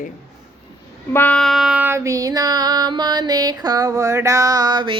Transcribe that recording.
બા વિના મને ખવડાવે.